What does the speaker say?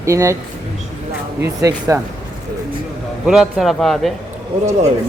İnek 180. Burak tarafı abi. Orada aynı.